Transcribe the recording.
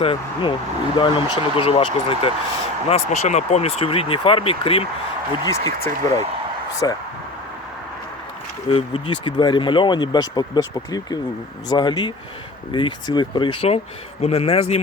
Ну, ідеальну машину дуже важко знайти. У нас машина повністю в рідній фарбі, крім водійських цих дверей. Все. Водійські двері мальовані, без шпаклівки взагалі. Я їх цілих перейшов. Вони не знімаються.